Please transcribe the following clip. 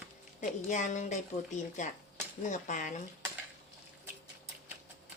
และอีกอย่างหนึ่งได้โปรตีนจากเนื้อปลานำ